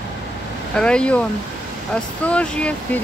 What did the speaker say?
Район Остожье.